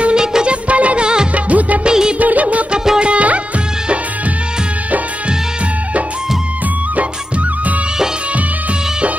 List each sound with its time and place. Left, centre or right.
0.0 s music: centre
0.7 s music: right
1.3 s music of bollywood: right
1.9 s music of bollywood: right
2.1 s music of bollywood: right
2.7 s music: centre
3.0 s music: right